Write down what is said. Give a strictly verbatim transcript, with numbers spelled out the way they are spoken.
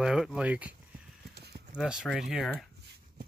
Out like this right here.